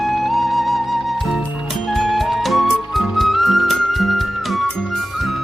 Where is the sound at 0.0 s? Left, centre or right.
Centre.